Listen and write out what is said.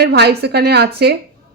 Vibes এখানে আছে।